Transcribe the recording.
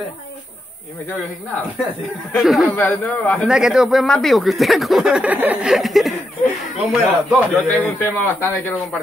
Y me quedo yo sin nada. No es que tú pues más vivo que usted. ¿Cómo era? Yo tengo un tema bastante que quiero compartir.